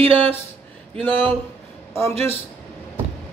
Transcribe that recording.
Us, you know, just.